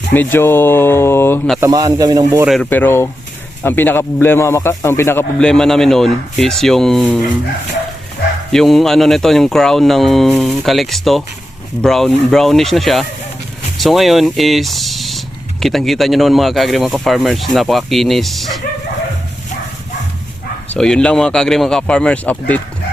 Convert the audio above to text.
Medyo natamaan kami ng borer, pero ang pinaka problema namin noon is yung ano nito, yung crown ng Calixto, brownish na siya. So ngayon is kitang-kita nyo naman, mga kaagri, mga ka-farmers, napakakinis. So yun lang, mga kaagri, mga ka-farmers, update.